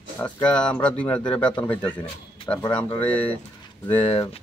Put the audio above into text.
আজকে আমরা 2 মাস ধরে বেতন পাইতেছি না। তারপরে আমরা এই যে।